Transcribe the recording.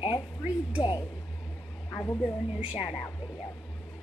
Every day, I will do a new shout out video.